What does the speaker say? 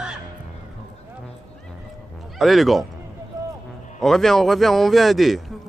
Allez les gars. On revient, on revient, on vient aider.